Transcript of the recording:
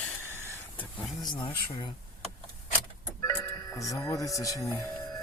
Тепер не знаю, що я. Заводиться чи ні.